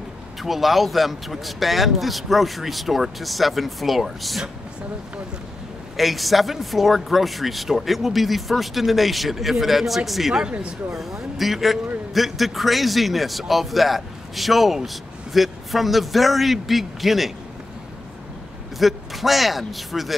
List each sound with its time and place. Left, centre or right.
0.4 s speech: centre
5.9 s speech: centre
10.4 s speech: centre
10.9 s speech: centre
18.8 s speech: centre